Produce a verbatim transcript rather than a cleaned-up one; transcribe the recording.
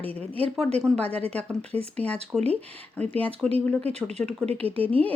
দেবেন। এরপর দেখুন বাজারে তো এখন ফ্রেশ পেঁয়াজ কলি, আমি পেঁয়াজ কলিগুলোকে ছোটো ছোটো করে কেটে নিয়ে।